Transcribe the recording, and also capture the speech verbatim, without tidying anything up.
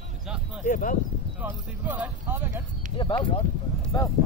Here, Bell. Here, Bell. Bell.